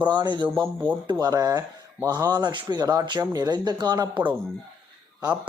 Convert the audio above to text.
சாம்பிராணி தூபம் போட்டு வர மகாலட்சுமி கடாட்சம் நிறைந்து காணப்படும்.